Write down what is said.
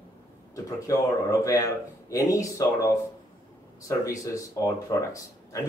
to procure or avail any sort of services or products. And